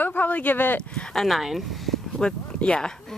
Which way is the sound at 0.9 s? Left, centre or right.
Centre.